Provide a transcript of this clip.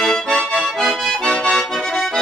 (no speech)